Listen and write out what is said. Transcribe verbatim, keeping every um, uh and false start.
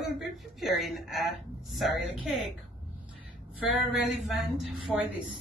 Will be preparing a sorrel cake. Very relevant for this.